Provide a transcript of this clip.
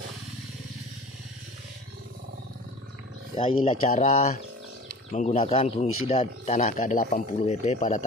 Ya, inilah cara menggunakan fungisida Tanaka 80 WP pada